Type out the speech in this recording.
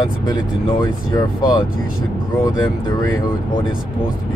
Responsibility. No, it's your fault. You should grow them the way how they're supposed to be.